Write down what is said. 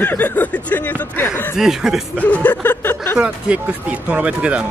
普通に嘘つくやん。自由です。これは TXT、 Tomorrow X Together の。